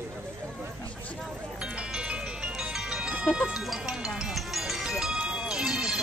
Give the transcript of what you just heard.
Going downhill.